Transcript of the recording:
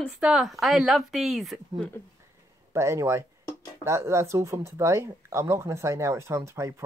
Monster. I love these. But anyway, that's all from today. I'm not going to say now it's time to pay.